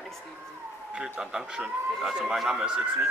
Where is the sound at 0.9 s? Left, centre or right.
Centre.